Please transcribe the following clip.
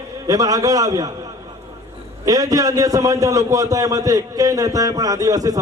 એમાં આગળ આવ્યા. એ જે અન્ય સમાજના લોકો હતા એમાંથી એકેય નેતાએ પણ આદિવાસી.